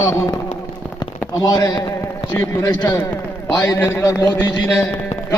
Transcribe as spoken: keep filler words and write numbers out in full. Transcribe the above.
हूं। हमारे chief minister भाई नरेंद्र मोदी जी ने।